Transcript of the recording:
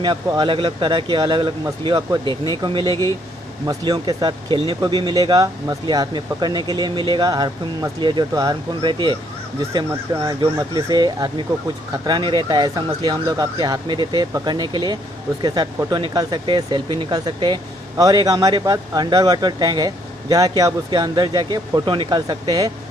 में आपको अलग अलग तरह की अलग अलग मछलियों आपको देखने को मिलेगी, मछलियों के साथ खेलने को भी मिलेगा, मछली हाथ में पकड़ने के लिए मिलेगा। हार्मफुल मछली जो तो हार्मफुल रहती है, जिससे जो मछली से आदमी को कुछ खतरा नहीं रहता है, ऐसा मछली हम लोग आपके हाथ में देते हैं पकड़ने के लिए। उसके साथ फ़ोटो निकाल सकते हैं, सेल्फी निकाल सकते हैं। और एक हमारे पास under water tank है, जहाँ कि आप उसके अंदर जाके फ़ोटो निकाल सकते हैं।